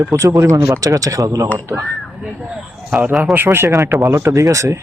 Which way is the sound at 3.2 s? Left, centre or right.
Right.